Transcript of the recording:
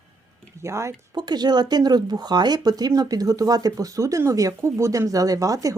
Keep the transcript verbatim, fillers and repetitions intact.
п'ять. Поки желатин розбухає, потрібно підготувати посудину, в яку будемо заливати.